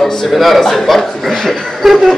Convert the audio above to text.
Семинара все пак.